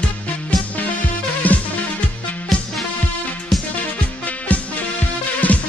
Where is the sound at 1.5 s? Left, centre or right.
Left.